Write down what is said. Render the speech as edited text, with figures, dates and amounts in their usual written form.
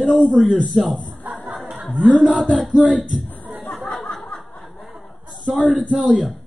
Get over yourself. You're not that great. Sorry to tell you.